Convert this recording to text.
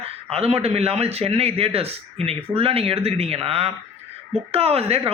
அது மட்டும் இல்லாமல் சென்னை தேட்டர்ஸ் இன்றைக்கி ஃபுல்லாக நீங்கள் எடுத்துக்கிட்டிங்கன்னா முக்கால்வாசி தேட்டர்.